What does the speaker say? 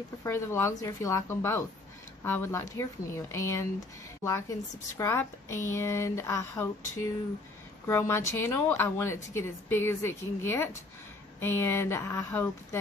You prefer the vlogs or if you like them both. I would like to hear from you. And like and subscribe, and I hope to grow my channel. I want it to get as big as it can get, and I hope